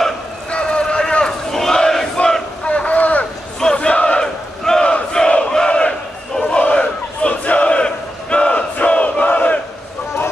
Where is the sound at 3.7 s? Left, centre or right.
Left.